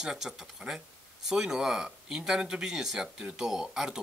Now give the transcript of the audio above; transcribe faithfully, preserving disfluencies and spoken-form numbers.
っちゃったとかね、そういうのはインターネットビジネスやってるとあると。